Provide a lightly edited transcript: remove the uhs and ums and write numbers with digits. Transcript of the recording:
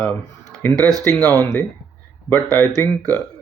ఇంట్రెస్టింగ్గా ఉంది. But I think.